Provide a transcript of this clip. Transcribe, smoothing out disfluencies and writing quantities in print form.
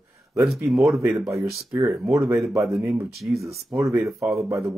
Let us be motivated by your Spirit, motivated by the name of Jesus, motivated, Father, by the